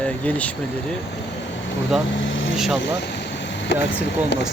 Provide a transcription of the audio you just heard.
Gelişmeleri buradan inşallah bir aksilik olmaz.